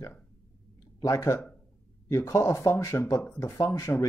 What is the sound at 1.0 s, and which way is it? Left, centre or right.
Speech, left.